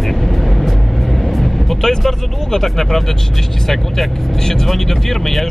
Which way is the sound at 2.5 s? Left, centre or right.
Centre.